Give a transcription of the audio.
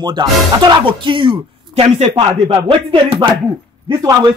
Mother. I thought I go kill you. Tell me say power dey Bible. Wetin dey this Bible? This one wey.